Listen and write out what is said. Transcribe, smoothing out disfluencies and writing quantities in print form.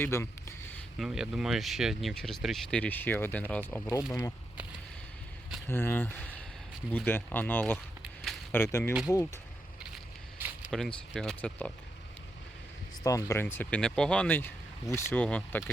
Ну, я думаю, ще днів через 3-4 ще один раз обробимо. Буде аналог Ridomil Gold. В принципі, оце так. Стан, в принципі, непоганий в усього. Так.